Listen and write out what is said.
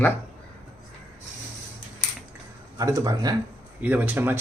அடுத்து பாருங்கள், இதை வச்சு நம்ம.